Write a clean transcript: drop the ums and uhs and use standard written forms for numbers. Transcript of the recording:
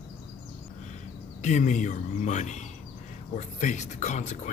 Give me your money or face the consequences.